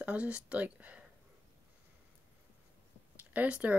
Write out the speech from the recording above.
I'll just like, I just throw